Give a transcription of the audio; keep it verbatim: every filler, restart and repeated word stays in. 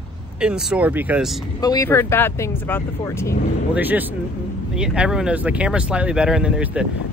In store because... But we've heard bad things about the fourteen. Well, there's just, everyone knows the camera's slightly better, and then there's the